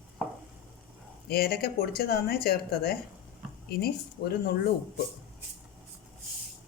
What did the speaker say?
ഏലക്ക പൊടിച്ചതാണ് ചേർത്തത്. ഇനി ഒരു നുള്ളു ഉപ്പ്.